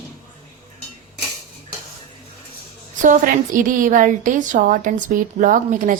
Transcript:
So friends, ఇది ఇవాళ short and sweet blog. మీకు.